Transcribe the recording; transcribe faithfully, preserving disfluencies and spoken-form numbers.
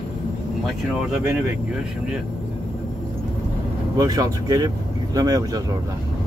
Makine orada beni bekliyor. Şimdi boşaltıp gelip yükleme yapacağız orada.